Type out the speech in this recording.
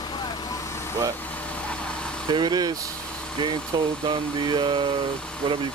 But here it is, getting towed done the whatever you